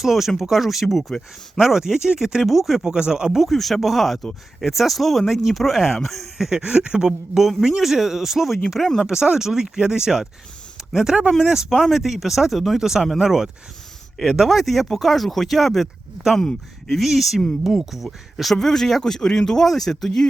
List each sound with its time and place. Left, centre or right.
0.0 s speech: centre
1.5 s speech: centre
2.8 s speech: centre
3.4 s speech: centre
6.3 s speech: centre
6.7 s speech: right
7.4 s speech: centre
9.0 s speech: centre
14.5 s speech: centre
18.5 s speech: centre